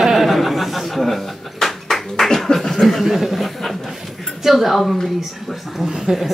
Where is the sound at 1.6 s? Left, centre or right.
Centre.